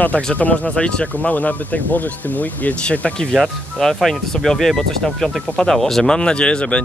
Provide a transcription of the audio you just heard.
No także to można zaliczyć jako mały nabytek. Bożeż ty mój, jest dzisiaj taki wiatr, ale fajnie to sobie owieje, bo coś tam w piątek popadało, że mam nadzieję, że będzie.